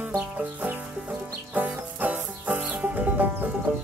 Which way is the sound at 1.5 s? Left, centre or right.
Right.